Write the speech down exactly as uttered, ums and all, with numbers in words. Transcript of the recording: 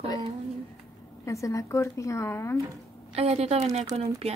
Es el acordeón. El gatito venía con un piano.